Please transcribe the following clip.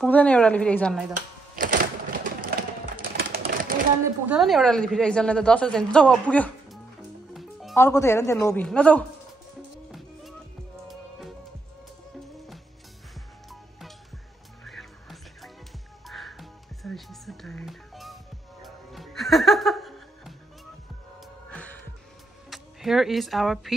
पुग्दैन एउटाले फेरि एकजनालाई त, एकजनाले पुग्दैन नि, एउटाले फेरि एकजनालाई त 10 चाहिन्छ। जाऊ, अब पुग्यो। अर्को त हेर नि त्यो लोभी, ल जाऊ। Sorry, she's so tired. Here is our